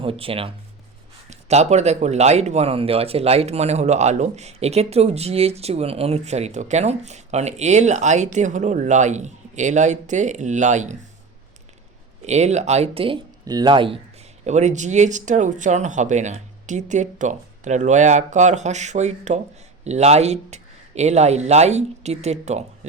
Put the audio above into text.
হচ্ছে না। তারপরে দেখো লাইট বানান দেওয়া আছে, লাইট মানে হলো আলো, এক্ষেত্রেও জিএইচ অনুচ্চারিত। কেন? কারণ এল আইতে হলো লাই, এল আইতে লাই, এল আইতে লাই। এবারে জিএইচটার উচ্চারণ হবে না, টিতে ট, তাহলে লয়াকার হস্যই ট, light, L I লাই, টিতে ট।